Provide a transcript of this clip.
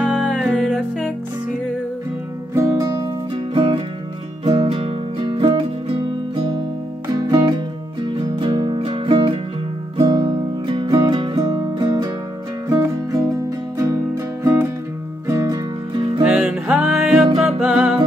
To fix you. And high up above.